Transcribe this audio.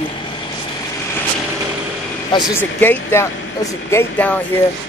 That's just a gate down. There's a gate down here.